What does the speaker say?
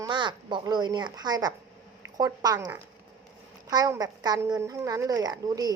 มากบอกเลยเนี่ยไพ่แบบโคตรปังอะ ไพ่ของแบบการเงินทั้งนั้นเลยอะดูดิ